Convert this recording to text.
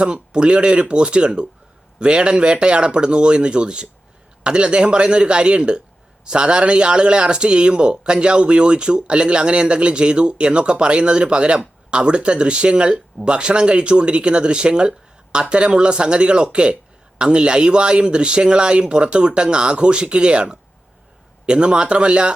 പുള്ളിയുടെ ഒരു പോസ്റ്റ് കണ്ടു, വേടൻ വേട്ടയാടപ്പെടുന്നുവോ എന്ന് ചോദിച്ച്. അതിൽ അദ്ദേഹം പറയുന്നൊരു കാര്യമുണ്ട്. സാധാരണ ഈ ആളുകളെ അറസ്റ്റ് ചെയ്യുമ്പോൾ കഞ്ചാവ് ഉപയോഗിച്ചു അല്ലെങ്കിൽ അങ്ങനെ എന്തെങ്കിലും ചെയ്തു എന്നൊക്കെ പറയുന്നതിന് പകരം അവിടുത്തെ ദൃശ്യങ്ങൾ, ഭക്ഷണം കഴിച്ചുകൊണ്ടിരിക്കുന്ന ദൃശ്യങ്ങൾ, അത്തരമുള്ള സംഗതികളൊക്കെ അങ്ങ് ലൈവായും ദൃശ്യങ്ങളായും പുറത്തുവിട്ടങ്ങ് ആഘോഷിക്കുകയാണ്. എന്ന് മാത്രമല്ല,